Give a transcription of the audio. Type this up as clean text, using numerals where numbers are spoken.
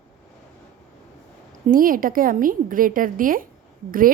নিয়ে এটাকে আমি গ্রেটার দিয়ে গ্রেট।